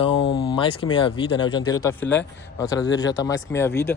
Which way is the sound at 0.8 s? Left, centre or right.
Centre.